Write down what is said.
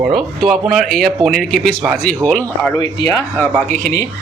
আৰু তো আপোনাৰ এয়া পনীৰ কেইপিচ ভাজি হ'ল আৰু এতিয়া বাকীখিনি।